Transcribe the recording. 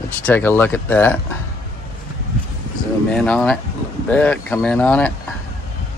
Let you take a look at that. Zoom in on it a little bit, come in on it.